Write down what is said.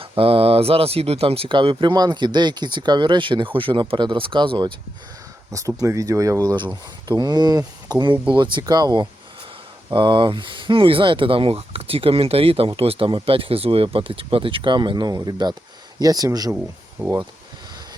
Зараз їдуть там цікаві приманки, деякі цікаві речі, не хочу наперед розказувати. Наступне відео я виложу. Тому, кому було цікаво, ну і знаєте, там ті коментарі, там хтось там опять хизує патичками. Ну, ребят, я цим живу. Вот.